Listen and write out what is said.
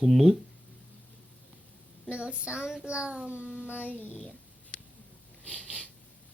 Кумы? Мелисандра Марія.